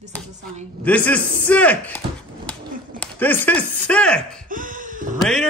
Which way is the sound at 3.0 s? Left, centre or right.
Centre.